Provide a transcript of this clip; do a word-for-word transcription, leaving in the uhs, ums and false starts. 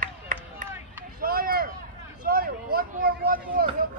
Sawyer! Sawyer, one more, one more. He'll